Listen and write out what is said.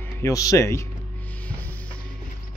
You'll see.